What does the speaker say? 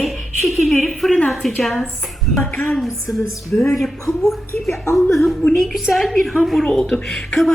Şekil verip fırına atacağız. Bakar mısınız, böyle pamuk gibi. Allah'ım, bu ne güzel bir hamur oldu.